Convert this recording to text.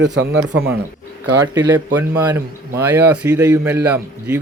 സന്ദർഭമാണ്. കാട്ടിലെ പൊന്മാനും മായാസീതയുമെല്ലാം.